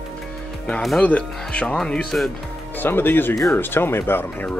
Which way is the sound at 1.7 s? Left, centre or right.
Centre.